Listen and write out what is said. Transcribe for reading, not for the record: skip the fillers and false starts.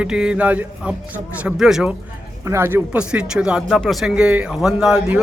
કમિટીના જ આપ સભ્ય છો અને આજે ઉપસ્થિત છો, તો આજના પ્રસંગે હવનના દિવસ.